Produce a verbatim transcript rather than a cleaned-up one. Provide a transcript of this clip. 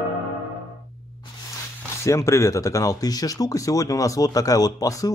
Всем привет, это канал тысяча штук, и сегодня у нас вот такая вот посылка.